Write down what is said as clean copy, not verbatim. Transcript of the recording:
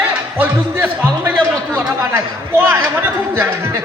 ওইটুক দিয়ে সল মেরে মতুয়ারা বানায়, ও একেবারে খুব যায়।